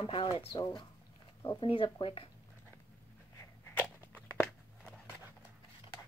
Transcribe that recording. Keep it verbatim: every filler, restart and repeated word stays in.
Palette, so I'll open these up quick.